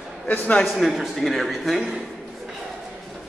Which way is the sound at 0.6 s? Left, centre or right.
Centre.